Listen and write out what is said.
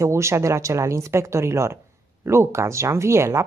Ușa de la cel al inspectorilor. Lucas, Janvier, la